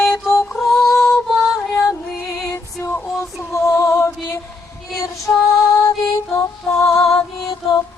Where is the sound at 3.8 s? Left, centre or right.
Left.